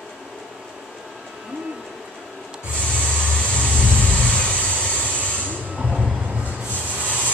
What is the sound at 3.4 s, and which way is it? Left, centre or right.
Vehicle, left.